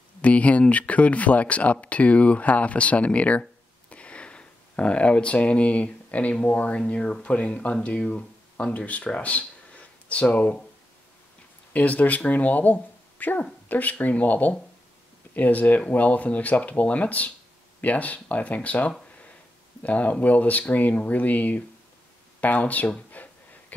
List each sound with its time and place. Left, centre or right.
0.2 s speech: left
3.9 s a sound: left
6.5 s speech: left
6.8 s speech: centre
11.7 s speech: left
23.2 s a sound: left